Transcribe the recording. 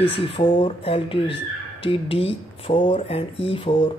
C4, LTD4 and E4.